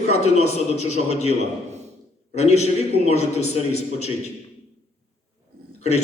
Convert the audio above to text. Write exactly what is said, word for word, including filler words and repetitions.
Пхати носа до чужого діла. Раніше віку можете в старій спочить.